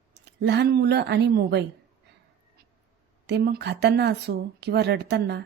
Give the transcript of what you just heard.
लहान मुलं आणि मोबाईल, ते मग खाताना असो किंवा रडताना.